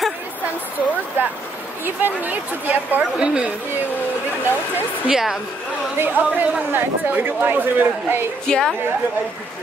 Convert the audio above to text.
Some stores that even near to the apartment, if you did notice. Yeah. They open until like 8. Yeah.